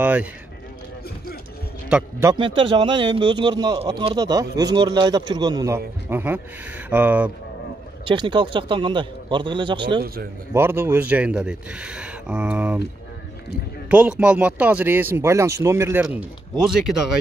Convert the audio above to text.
Так, документтер жагынан эми өзүңөрдүн атыңарда да, өзүңөр эле айдап жүргөн унаа. Техникалык жактан кандай? Баардыгы эле жакшы элеби? Баардыгы жайында. Баардыгы өз жайында дейт. Толук маалыматты азыр ээсинин байланыш номерлерин ооз эки дагы.